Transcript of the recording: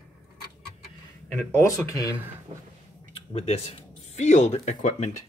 And it also came with this field equipment.